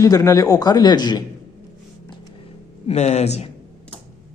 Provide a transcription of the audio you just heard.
اللي درنا ليه au carré لهاد g. مزيان.